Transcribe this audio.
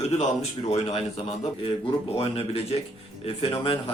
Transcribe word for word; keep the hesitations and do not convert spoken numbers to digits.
Ödül almış bir oyun aynı zamanda. E, grupla oynanabilecek e, fenomen.